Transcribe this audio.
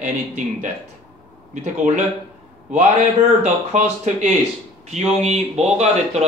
Anything that. 밑에 거 원래 whatever the cost is, 비용이 뭐가 됐더라도.